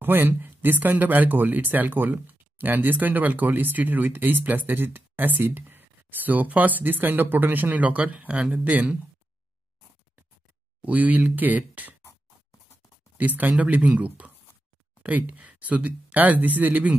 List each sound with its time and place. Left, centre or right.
0.0 s speech: right
10.8 s speech: right
13.4 s speech: right